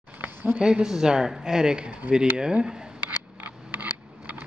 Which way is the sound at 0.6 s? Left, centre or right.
Right.